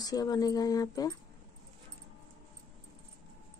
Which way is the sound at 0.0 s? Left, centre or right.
Centre.